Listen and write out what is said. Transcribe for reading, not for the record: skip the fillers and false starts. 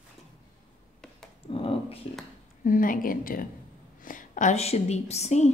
Okay, negative. Arshdeep Singh.